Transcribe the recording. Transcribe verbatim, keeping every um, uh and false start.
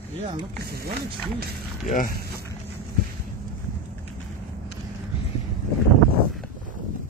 Yeah, I'm looking for relics, dude. Yeah.